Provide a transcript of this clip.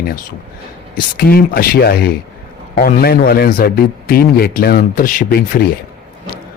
असो. स्कीम अशी आहे, ऑनलाईनवाल्यांसाठी तीन घेतल्यानंतर शिपिंग फ्री आहे.